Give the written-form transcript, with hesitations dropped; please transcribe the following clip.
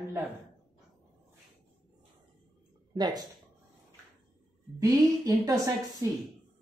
11. Next, B intersect C.